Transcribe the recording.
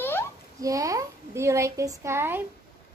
Yeah? Do you like this, Sky?